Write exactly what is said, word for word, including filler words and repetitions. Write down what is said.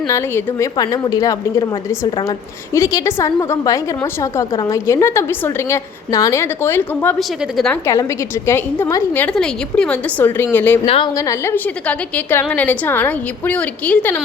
என்னால் எதுவுமே பண்ண முடியல அப்படிங்கிற மாதிரி சொல்கிறாங்க. இது கேட்ட சண்முகம் பயங்கரமாக ஷாக் ஆக்குறாங்க. என்ன தம்பி சொல்கிறீங்க? நானே அந்த கோயில் கும்பாபிஷேகத்துக்கு தான் கிளம்பிக்கிட்டு இருக்கேன். இந்த மாதிரி நேரத்தில் எப்படி வந்து சொல்கிறீங்களே? நான் அவங்க நல்ல விஷயத்துக்காக கேட்குறாங்கன்னு நினச்சேன், ஆனால் இப்படி ஒரு கீழ்த்தனம்.